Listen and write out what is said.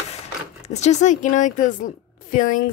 It's just like, you know, like those feelings.